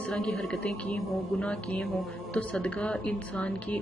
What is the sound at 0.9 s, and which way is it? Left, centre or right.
Speech, left.